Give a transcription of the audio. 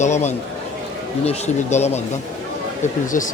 Dalaman, güneşli bir Dalaman'dan hepinize.